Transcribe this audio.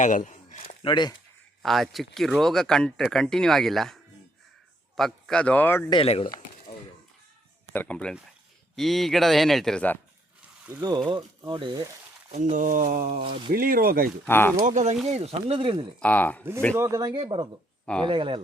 ಆಗೋದು ನೋಡಿ, ಆ ಚುಕ್ಕಿ ರೋಗ ಕಂಟಿನ್ಯೂ ಆಗಿಲ್ಲ. ಪಕ್ಕ ದೊಡ್ಡ ಎಲೆಗಳು ಸರ್. ಕಂಪ್ಲೇಂಟ್ ಈ ಗಿಡದ ಏನು ಹೇಳ್ತೀರಿ ಸರ್? ಇದು ನೋಡಿ, ಒಂದು ಬಿಳಿ ರೋಗ ಇದು. ಇದು ರೋಗದಂಗೆ ಇದು ಸಣ್ಣದ್ರಿಂದಲೇ ಬಿಳಿ ರೋಗದಂಗೆ ಬರೋದು ಎಲೆಗಳೆಲ್ಲ.